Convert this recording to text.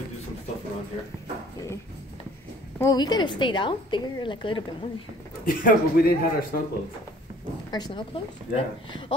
Do some stuff around here. Yeah. Well, we could have stayed out there like a little bit more. Yeah, but we didn't have our snow clothes. Our snow clothes? Yeah.